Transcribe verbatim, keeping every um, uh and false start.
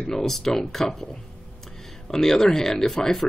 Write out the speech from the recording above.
Signals don't couple. On the other hand, if I, for